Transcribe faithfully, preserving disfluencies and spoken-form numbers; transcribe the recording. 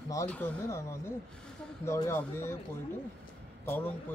நாளைக்கு வந்து நாங்கள் வந்து இந்த வழியாக அப்படியே போயிட்டு தவளம் போய்.